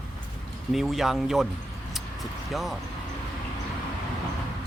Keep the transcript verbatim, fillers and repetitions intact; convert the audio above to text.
นิวยางยนต์ สุดยอด